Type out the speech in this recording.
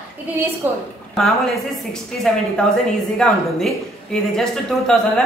ఇది తీసుకోరు. మామూలు AC 60-70 thousand ఈజీగా ఉంటుంది. ఇది జస్ట్ 2000లో.